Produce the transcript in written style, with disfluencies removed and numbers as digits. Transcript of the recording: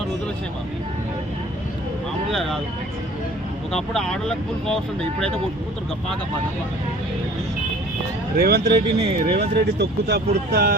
రోజులు వచ్చాయి బాబు, మామూలుగా కాదు. ఒకప్పుడు ఆడోళ్ళకి ఫుల్ పవర్స్ ఉండే, ఇప్పుడైతే కొట్టుకుపోతారు గప్పా గప్పా గప్పా. రేవంత్ రెడ్డి తొక్కుతా పుడతా.